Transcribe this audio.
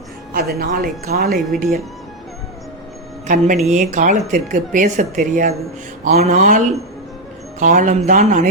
அது நாளை காலை விடியல். கண்மணியே, காலத்திற்கு பேசத் தெரியாது, ஆனால் காலம்தான்.